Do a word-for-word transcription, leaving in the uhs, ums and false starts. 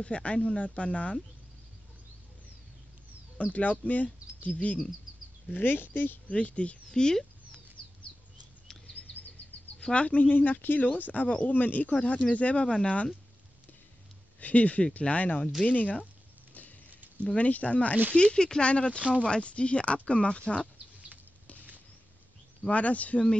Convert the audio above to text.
Ungefähr hundert Bananen. Und glaubt mir, die wiegen richtig, richtig viel. Fragt mich nicht nach Kilos, aber oben in Icod hatten wir selber Bananen. Viel, viel kleiner und weniger. Aber wenn ich dann mal eine viel, viel kleinere Traube als die hier abgemacht habe, war das für mich